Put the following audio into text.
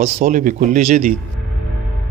التوصل بكل جديد.